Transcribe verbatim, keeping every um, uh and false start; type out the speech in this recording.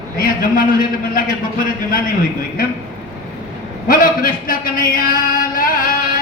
અહીંયા જમવાનું છે એટલે મને લાગે બપોરે જમા નહીં હોય કોઈ, કેમ? બોલો કૃષ્ણ કનૈયા.